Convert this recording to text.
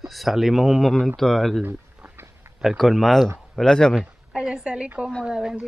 Salimos un momento al colmado, ¿verdad, Xiami? Ayer salí cómoda, bendito.